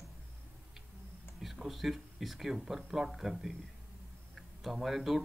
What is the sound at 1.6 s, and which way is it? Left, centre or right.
Speech, centre.